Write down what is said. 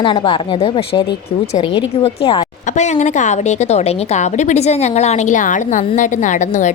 എന്നാണ് പറഞ്ഞത്. പക്ഷേ അത് ഈ ക്യൂ ചെറിയൊരു ക്യൂ ഒക്കെ ആയി. അപ്പോൾ അങ്ങനെ കാവടിയൊക്കെ തുടങ്ങി. കാവടി പിടിച്ചത് ഞങ്ങളാണെങ്കിൽ ആൾ നന്നായിട്ട് നടന്നു.